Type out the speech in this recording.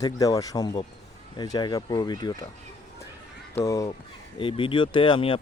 দেওয়া সম্ভব এই জায়গা পুরো ভিডিওটা। তো এই ভিডিওতে আমি।